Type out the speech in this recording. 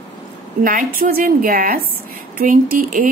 Nitrogen gas 28.